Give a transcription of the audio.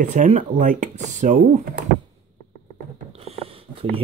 It in like so. So you